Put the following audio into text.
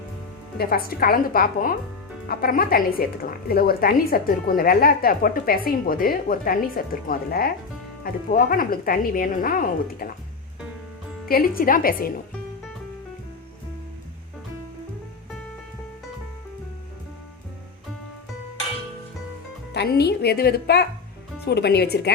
இதை ஃபஸ்ட்டு கலந்து பார்ப்போம், அப்புறமா தண்ணி சேர்த்துக்கலாம். இதில் ஒரு தண்ணி சத்து இருக்கும். இந்த வெல்லத்தை போட்டு பிசையும் போது ஒரு தண்ணி சத்து இருக்கும் அதில். அது போக நம்மளுக்கு தண்ணி வேணும்னா ஊற்றிக்கலாம். தெளித்து தான் பிசையணும். தண்ணி வெது வெதுப்பாக சூடு பண்ணி வச்சுருக்கேன்.